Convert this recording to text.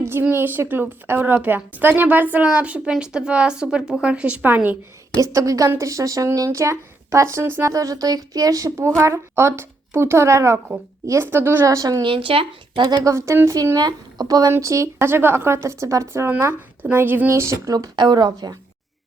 Najdziwniejszy klub w Europie. Ostatnio Barcelona przypieczętowała Superpuchar Hiszpanii. Jest to gigantyczne osiągnięcie, patrząc na to, że to ich pierwszy puchar od półtora roku. Jest to duże osiągnięcie, dlatego w tym filmie opowiem Ci, dlaczego akurat FC Barcelona to najdziwniejszy klub w Europie.